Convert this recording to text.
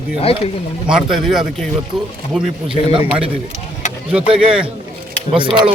ಮಾಡ್ತಾ ಇದ್ದೀವಿ. ಅದಕ್ಕೆ ಇವತ್ತು ಭೂಮಿ ಪೂಜೆಯನ್ನು ಮಾಡಿದ್ದೀವಿ. ಜೊತೆಗೆ ಬಸರಾಳು.